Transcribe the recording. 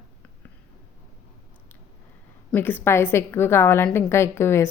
మీకు స్పైస్ ఎక్కువ కావాలంటే ఇంకా ఎక్కువ.